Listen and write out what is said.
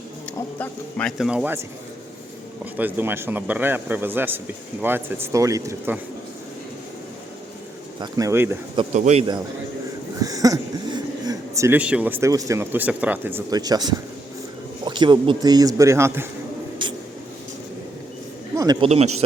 От так, майте на увазі. Бо хтось думає, що набере, привезе собі 20-100 літрів, то так не вийде. Тобто вийде, але цілющі властивості Нафтуся втратить за той час, поки ви будете її зберігати. Ну, не подумайте, що це.